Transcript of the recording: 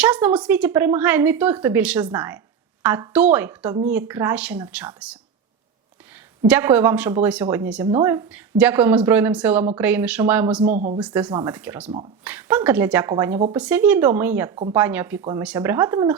Сучасному світі перемагає не той, хто більше знає, а той, хто вміє краще навчатися. Дякую вам, що були сьогодні зі мною. Дякуємо Збройним силам України, що маємо змогу вести з вами такі розмови. Банка для дякування в описі відео. Ми, як компанія, опікуємося бригадами на